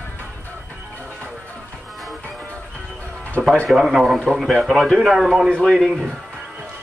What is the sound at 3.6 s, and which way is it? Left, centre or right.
A man's voice, centre.